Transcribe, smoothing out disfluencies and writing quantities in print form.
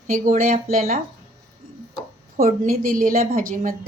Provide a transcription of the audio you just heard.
हे गोळे आपल्याला फोडणी दिलेल्या भाजीमध्ये.